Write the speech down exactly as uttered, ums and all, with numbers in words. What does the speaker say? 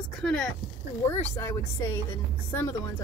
It's kind of worse, I would say, than some of the ones.